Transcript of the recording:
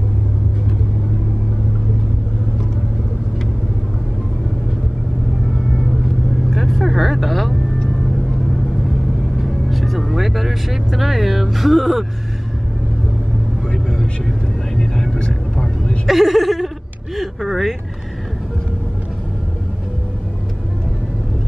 Good for her, though. She's in way better shape than I am. Way better shape than 99% of the population. Right?